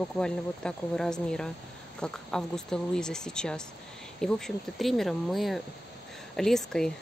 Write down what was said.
Буквально вот такого размера, как Августа Луиза сейчас. И, в общем-то, триммером мы леской.